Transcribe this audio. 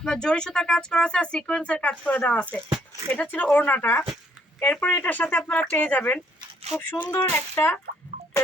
আপনার জরি সুতার কাজ করা আছে আর সিকোয়েন্সের কাজ করে দেওয়া আছে। এটা ছিল ওড়নাটা। এরপরে এটার সাথে আপনারা পেয়ে যাবেন খুব সুন্দর একটা।